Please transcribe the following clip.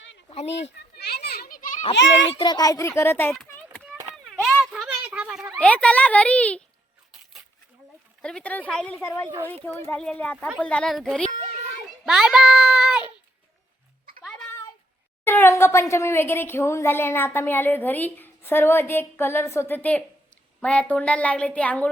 आणि आपले मित्र काहीतरी करत आहेत. ए चला घरी. तर मित्रांनो, फायनली सर्वांची होळी खेळून झालेली आहे. आता आपण जाणार घरी. Bye bye. Rangpanchami वगैरे खेळून झाले आणि आता मी आलोय घरी. सर्व जे कलर्स होते ते माझ्या तोंडाला लागले, ते आंघोळ.